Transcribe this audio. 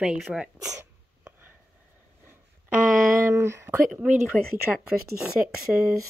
Favourite. Really quickly, track 56's.